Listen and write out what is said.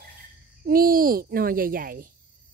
นี่หน่อใหญ่ๆ